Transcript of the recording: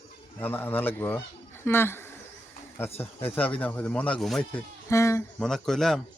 আনা আনা লাগবো? না। আচ্ছা, এই চাবি না হলে মনা ঘুমাইছে। হ্যাঁ। মনা কইলাম।